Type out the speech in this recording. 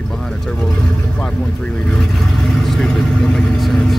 Behind a turbo 5.3 liter engine. Stupid. Don't make any sense.